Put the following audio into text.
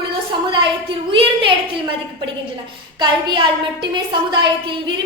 சமுதாயத்தில் உயர்ந்த இடத்தில் மதிக்கப்படுகின்றன. கல்வியால் மட்டுமே சமுதாயத்தில்.